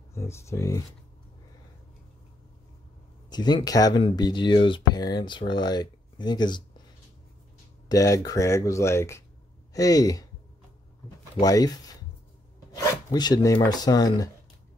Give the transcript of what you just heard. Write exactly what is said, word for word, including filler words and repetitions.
These three. Do you think Cavan Biggio's parents were like, you think his dad, Craig, was like, hey, wife, we should name our son